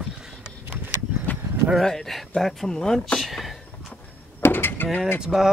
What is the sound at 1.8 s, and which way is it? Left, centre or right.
Speech, centre.